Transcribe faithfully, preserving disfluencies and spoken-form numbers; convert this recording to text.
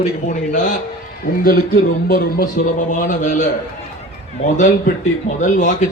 போனீங்கன்னா உங்களுக்கு ரொம்ப ரொம்ப சுலபமான வேலை. முதல் பெட்டி, முதல் வாக்கு.